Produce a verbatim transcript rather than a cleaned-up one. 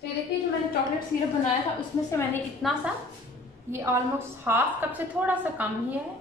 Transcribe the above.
तो ये देखिए जो मैंने चॉकलेट सिरप बनाया था उसमें से मैंने इतना सा, ये almost half cup से थोड़ा सा कम ही है।